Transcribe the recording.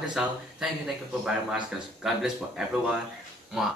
That's all. Thank you po very much. God bless po everyone. Mwah.